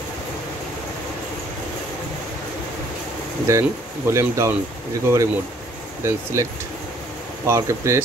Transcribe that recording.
Then volume down, recovery mode. Then select power key press.